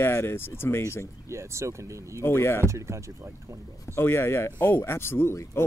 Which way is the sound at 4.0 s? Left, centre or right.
Left.